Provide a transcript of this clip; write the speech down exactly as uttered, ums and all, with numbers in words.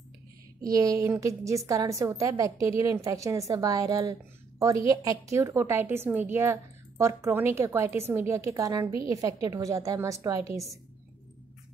ये इनके जिस कारण से होता है बैक्टीरियल इन्फेक्शन जैसे वायरल, और ये acute otitis media और chronic otitis media के कारण भी इफेक्टेड हो जाता है मास्टोइडाइटिस।